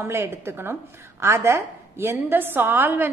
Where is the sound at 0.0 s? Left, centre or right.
Right.